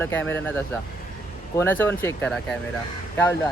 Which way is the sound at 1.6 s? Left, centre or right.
Centre.